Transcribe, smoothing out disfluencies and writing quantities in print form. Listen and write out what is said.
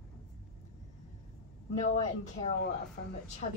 Noah and Carol from Chubby.